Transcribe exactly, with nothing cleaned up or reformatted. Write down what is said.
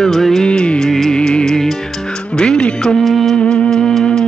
விரிக்கும்.